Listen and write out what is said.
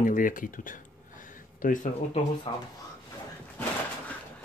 Який тут. Тобто отого самого.